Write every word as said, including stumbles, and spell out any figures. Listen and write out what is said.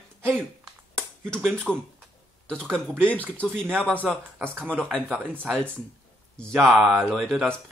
Hey, YouTube Gamescom, das ist doch kein Problem, es gibt so viel Meerwasser, das kann man doch einfach entsalzen. Ja, Leute, das